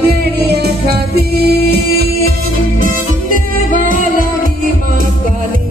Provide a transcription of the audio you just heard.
देण्या खातीर देवा लागीं मागताली.